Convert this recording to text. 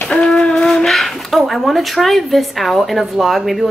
Oh, I want to try this out in a vlog. Maybe we'll